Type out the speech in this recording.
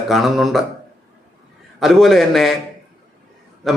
കാണുന്നുണ്ട്. അതുപോലെ തന്നെ.